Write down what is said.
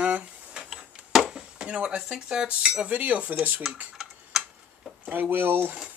You know what, I think that's a video for this week. I will